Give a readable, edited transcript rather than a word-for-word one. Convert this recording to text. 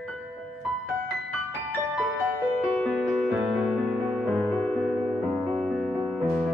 (no speech)